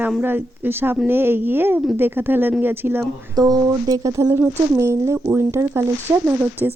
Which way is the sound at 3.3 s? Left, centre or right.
Right.